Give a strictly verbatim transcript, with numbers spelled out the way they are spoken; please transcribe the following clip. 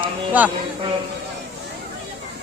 বাহ।